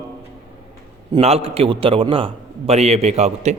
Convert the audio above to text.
4ಕ್ಕೆ ಉತ್ತರವನ್ನು ಬರೆಯಬೇಕಾಗುತ್ತೆ.